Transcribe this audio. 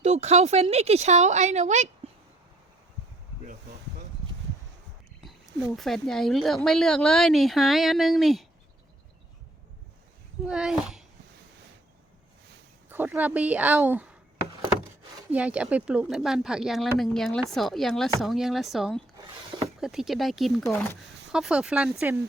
Du kaufen nicht, ich schau eine weg. Wer sagt das? ดูแฟนใหญ่เลือกไม่เลือกเลยนี่หายอันนึงนี่ไง Kohlrabi เอา ยายจะเอาไปปลูกในบ้านผักอย่างละหนึ่งอย่างละสองอย่างละสองอย่างละสอง เพื่อที่จะได้กินก่อน Hoffe Pflanzen.